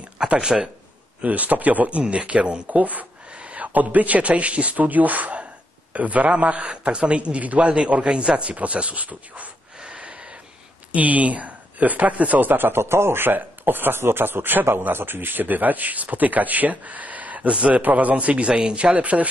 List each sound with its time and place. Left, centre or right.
0.4 s speech: centre
1.2 s a man's voice: right
9.8 s a sound: right
10.9 s speech: right
12.4 s a man's voice: right
18.5 s a man's voice: right